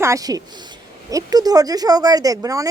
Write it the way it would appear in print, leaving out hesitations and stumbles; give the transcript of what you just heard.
80। একটু ধৈর্য সহকারে দেখবেন, অনেক।